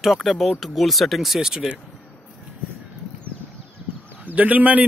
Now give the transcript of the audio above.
Talked about goal settings yesterday. Gentlemen, you